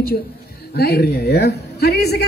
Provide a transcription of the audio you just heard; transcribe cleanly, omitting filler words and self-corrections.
Akhirnya ya. Hari ini.